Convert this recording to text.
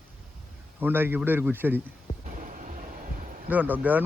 അതുകൊണ്ടായിരിക്കും ഇവിടെ ഒരു കുരിശടി. ഇത് കണ്ടോ,